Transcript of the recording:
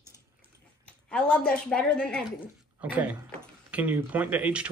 I love this better than ever. Okay. Can you point to H2O?